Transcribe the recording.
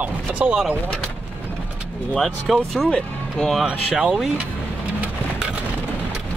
That's a lot of water. Let's go through it, shall we?